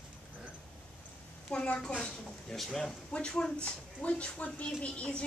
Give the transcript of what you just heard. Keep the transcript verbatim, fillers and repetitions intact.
One more question. Yes, ma'am. Which ones, which would be the easiest?